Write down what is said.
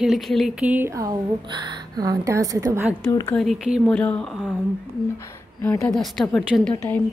ଖେଳି ଖେଳିକି ଆଉ ତା ସହିତ ଭାଗଦୌଡ଼ କରିକି ମୋର 9ଟା 10ଟା ପର୍ଯ୍ୟନ୍ତ ଟାଇମ୍।